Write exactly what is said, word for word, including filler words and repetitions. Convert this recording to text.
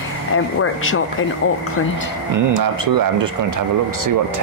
um, workshop in Auckland. Mm, absolutely. I'm just going to have a look to see what